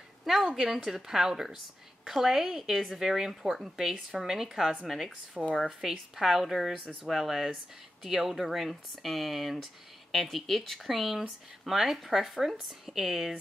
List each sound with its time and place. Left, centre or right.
0.2 s a woman's voice: centre
5.4 s speech: right
5.7 s a woman's voice: centre